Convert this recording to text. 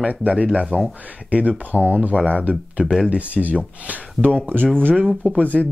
D'aller de l'avant et de prendre, voilà, de belles décisions. Donc, je vais vous proposer.